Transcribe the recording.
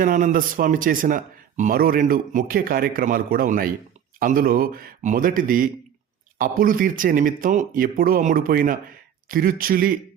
నిరంజనానంద స్వామి చేసిన మరో రెండు ముఖ్య కార్యక్రమాలు కూడా ఉన్నాయి. అందులో మొదటిది అప్పులు తీర్చే నిమిత్తం ఎప్పుడో అమ్ముడుపోయిన తిరుచులి